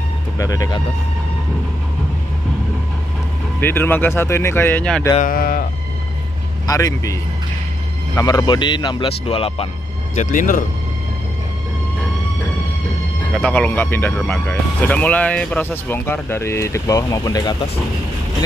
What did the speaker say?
Untuk dari dek atas. Di dermaga 1 ini kayaknya ada Arimbi. Nomor bodi 1628 Jetliner. Nggak tahu kalau nggak pindah dermaga ya. Sudah mulai proses bongkar dari dek bawah maupun dek atas. Ini